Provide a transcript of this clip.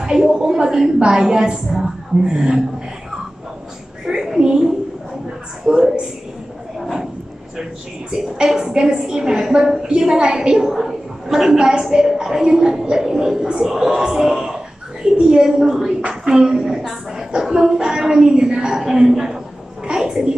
Ayokong maging bias, ha. For me, siguro I was gonna say that, but yun na nga, ayoko maging bias, pero parang yun lang talaga yung naiisip ko kasi ang idea nung setup ng family nila and kahit sabihin.